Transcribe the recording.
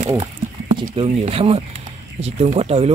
Ồ, xịt tương nhiều lắm á, xịt tương quá trời luôn.